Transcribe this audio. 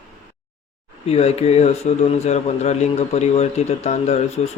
PYQ ASO 2015 लिंग परिवर्तित तांदळाचो.